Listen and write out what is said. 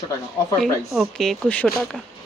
টাকা offer price. ওকে, 2100 টাকা।